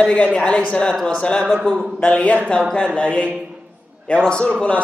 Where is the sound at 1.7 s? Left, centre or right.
Left.